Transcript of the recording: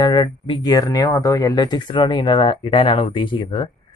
Red big ഇയറിനെയോ അതോ yellow ചിക്സിനോ ഇടാനാണ് ഉദ്ദേശിക്കുന്നത്.